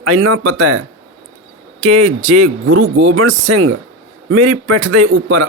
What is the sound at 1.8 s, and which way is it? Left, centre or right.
Speech, right.